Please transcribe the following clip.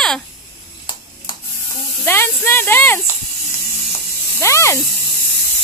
Dance na, dance! Dance!